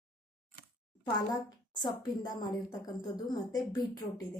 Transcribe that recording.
ಪಾಲಕ್ ಸೊಪ್ಪಿಂದ ಮಾಡಿರ್ತಕ್ಕಂಥದ್ದು ಮತ್ತು ಬೀಟ್ರೂಟ್ ಇದೆ.